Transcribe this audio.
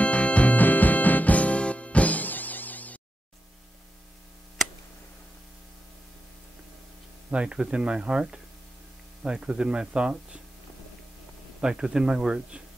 Light within my heart, light within my thoughts, light within my words.